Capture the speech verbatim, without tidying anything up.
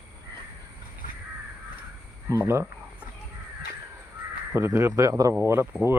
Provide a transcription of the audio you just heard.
നമ്മൾ ഒരു തീർത്ഥയാത്ര പോലെ പോവുക.